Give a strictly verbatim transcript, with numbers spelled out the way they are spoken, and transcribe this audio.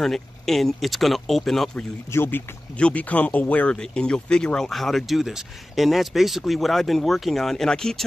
And it's gonna open up for you. You'll be, you'll become aware of it, and you'll figure out how to do this. And that's basically what I've been working on. And I keep